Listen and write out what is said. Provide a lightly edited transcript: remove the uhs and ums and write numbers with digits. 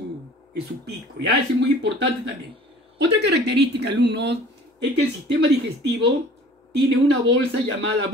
En su pico, ¿ya? Eso es muy importante también. Otra característica, alumnos, es que el sistema digestivo tiene una bolsa llamada